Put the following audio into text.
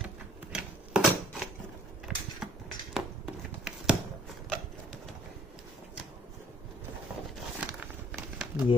ये।